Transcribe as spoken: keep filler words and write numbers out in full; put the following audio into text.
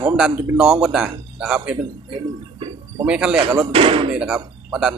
ผมดันจะเป็นน้องวัดนะนะครับเห็นเป็นเห็น ผมเป็นขั้นแรกกับรถรถรุ่นนี้นะครับมาดัน